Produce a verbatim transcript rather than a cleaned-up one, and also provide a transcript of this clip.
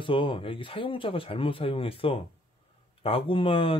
야, 이게 사용자가 잘못 사용했어 라고만.